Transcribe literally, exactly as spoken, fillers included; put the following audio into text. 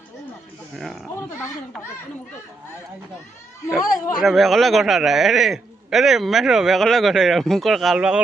এটা বেকলে কথা নাই। এরে এরে মেসো বেকলে কথা, মুখর কাল বাকল।